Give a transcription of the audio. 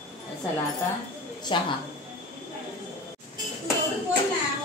चला आता चहा.